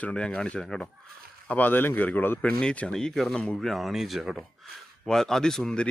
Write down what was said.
ഞാൻ കാണിച്ചു തരാം കേട്ടോ. അപ്പോൾ അതെല്ലാം കയറിക്കോളൂ. അത് പെണ്ണീച്ചയാണ്. ഈ കയറുന്ന മുഴുവൻ ആണീച്ച കേട്ടോ. അതിസുന്ദരി.